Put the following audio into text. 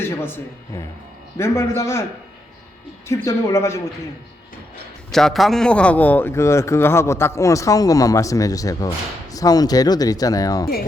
재봤어요. 예. 맨발로다가 퇴비 때문에 올라가지 못해요. 자, 각목하고 그거 하고 딱 오늘 사온 것만 말씀해 주세요. 그 사온 재료들 있잖아요.